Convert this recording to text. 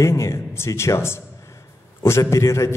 Сейчас уже переродилось.